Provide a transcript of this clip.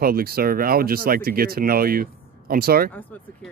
Public servant. I would just like to get to know you. I'm sorry? That's what security.